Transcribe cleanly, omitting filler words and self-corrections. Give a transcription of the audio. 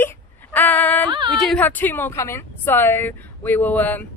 And we do have two more coming, so we will.